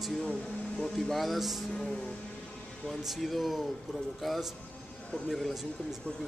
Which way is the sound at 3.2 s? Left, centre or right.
Centre.